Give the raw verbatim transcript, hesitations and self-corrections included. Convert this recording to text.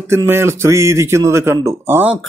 ത്തിന്മേൽ സ്ത്രീ ഇരിക്കുന്നത് കണ്ടു. ആ.